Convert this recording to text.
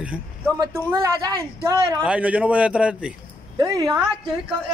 Como tú me la das entera. Ay, no, yo no voy detrás de ti. Sí, ah, sí.